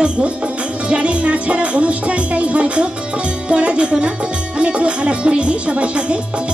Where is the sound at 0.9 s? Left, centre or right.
Right.